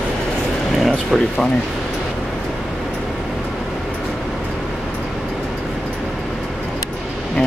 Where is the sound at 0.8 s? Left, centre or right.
Centre.